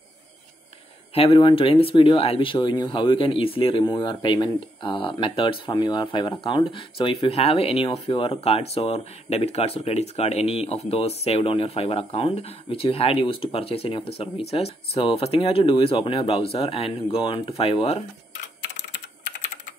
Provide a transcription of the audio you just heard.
Hey everyone, today in this video I'll be showing you how you can easily remove your payment methods from your Fiverr account. So if you have any of your cards or debit cards or credit card, any of those saved on your Fiverr account which you had used to purchase any of the services. So first thing you have to do is open your browser and go on to Fiverr.